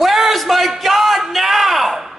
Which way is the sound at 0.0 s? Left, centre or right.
Centre.